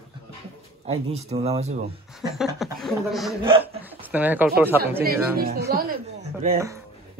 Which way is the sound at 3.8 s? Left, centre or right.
Centre.